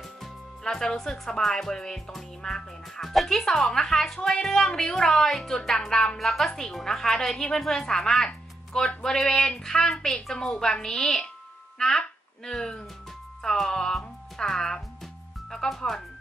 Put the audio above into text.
เราจะรู้สึกสบายบริเวณตรงนี้มากเลยนะคะ จุดที่2นะคะ ช่วยเรื่องริ้วรอย จุดด่างดำแล้วก็สิวนะคะ โดยที่เพื่อนๆสามารถกดบริเวณข้างปีกจมูกแบบนี้ นับ 1 2 3 แล้วก็ผ่อน